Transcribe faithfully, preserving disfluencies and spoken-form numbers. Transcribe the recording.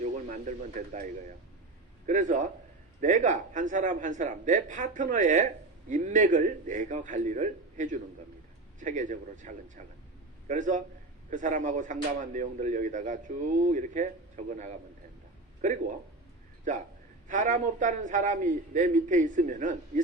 요걸 만들면 된다 이거예요. 그래서 내가 한 사람 한 사람 내 파트너의 인맥을 내가 관리를 해주는 겁니다. 체계적으로 차근차근. 그래서 그 사람하고 상담한 내용들을 여기다가 쭉 이렇게 적어 나가면 된다. 그리고 자, 사람 없다는 사람이 내 밑에 있으면은 이